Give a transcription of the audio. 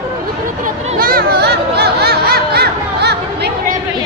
May forever.